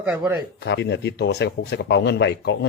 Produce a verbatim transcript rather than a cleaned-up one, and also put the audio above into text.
ไกลบ่ได้ ครับที่เหนือติดโตใส่กระปุกใส่กระเป๋าเงินไว้เกาะเงิน